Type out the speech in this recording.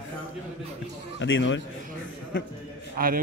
Det er dine ord. Er det